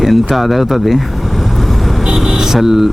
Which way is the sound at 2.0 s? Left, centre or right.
Centre.